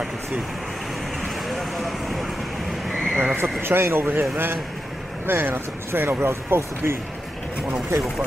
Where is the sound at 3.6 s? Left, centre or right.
Right.